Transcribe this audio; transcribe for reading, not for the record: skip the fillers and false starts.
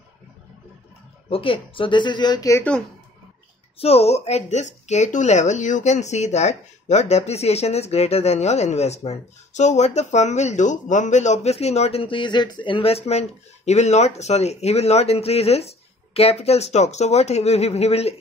Okay, so this is your K2. So at this K2 level, you can see that your depreciation is greater than your investment. So what the firm will do, firm will obviously not increase its investment. He will not increase his capital stock. So what he will